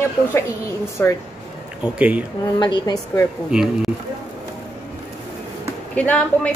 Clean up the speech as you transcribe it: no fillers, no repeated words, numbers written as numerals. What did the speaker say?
Niyo po siya i-insert. Okay. Yung maliit na square po. Kailangan po may